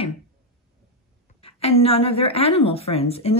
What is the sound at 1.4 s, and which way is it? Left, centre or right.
A woman's voice, centre.